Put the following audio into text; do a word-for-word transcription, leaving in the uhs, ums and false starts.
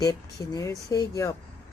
냅킨을 세 겹.